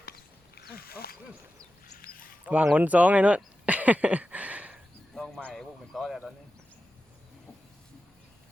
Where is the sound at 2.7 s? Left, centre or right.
Right.